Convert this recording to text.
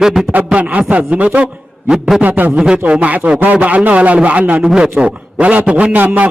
ጠባን ሓሳስ ዝመፆ ይበታተኽ ዝፌፆ ማዕፆ፣ ካብኡ ባዕልና ዋላ ንባዕልና ንብለፆ፣ ዋላ ተኾና።